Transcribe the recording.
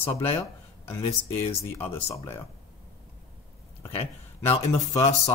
Sublayer, and this is the other sublayer. Okay, now in the first